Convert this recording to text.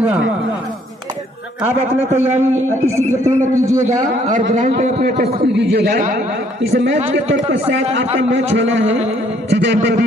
आप अपना तैयारी अति शीघ्र पूर्ण कीजिएगा और ग्राउंड पर अपना उपस्थिति दीजिएगा। इस मैच के तत्पश्चात आपका मैच होना है।